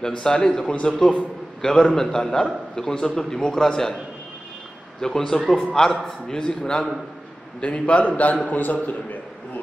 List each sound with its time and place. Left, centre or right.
0.0 s a man's voice: centre
5.0 s a man's voice: centre
7.6 s a man's voice: left
8.8 s a sound: left